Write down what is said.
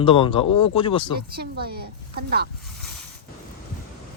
안 도망가. 오, 꼬집었어. 내 침바에 간다.